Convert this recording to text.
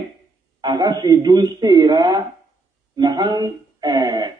A xa fi donse ra naxan.